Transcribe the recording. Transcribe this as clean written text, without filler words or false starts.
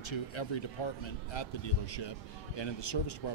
To every department at the dealership, and in the service department.